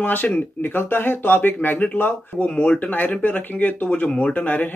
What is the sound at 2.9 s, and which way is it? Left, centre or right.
Speech, left.